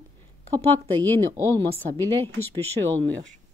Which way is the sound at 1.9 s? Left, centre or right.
Centre.